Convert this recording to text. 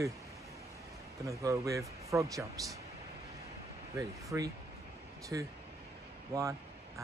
Gonna go with frog jumps. Ready? 3, 2, 1.